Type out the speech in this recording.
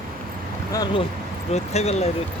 আমরা রোদ খাইবার লাই রোদ।